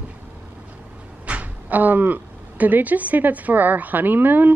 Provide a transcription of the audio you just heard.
Did they just say that's for our honeymoon?